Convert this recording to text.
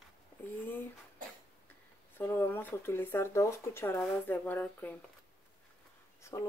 Y solo vamos a utilizar 2 cucharadas de buttercream. Solo.